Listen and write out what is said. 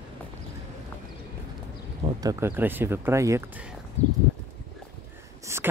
Вот такой красивый проект.